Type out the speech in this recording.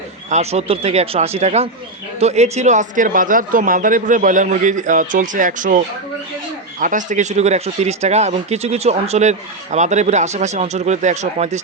70 থেকে 180 টাকা। তো এ ছিল আজকের বাজার। তো মাদারীপুরে ব্রয়লার মুরগি চলছে 128 থেকে শুরু করে 130 টাকা এবং কিছু কিছু অঞ্চলের মাদারীপুরের আশেপাশের অঞ্চলগুলোতে 135।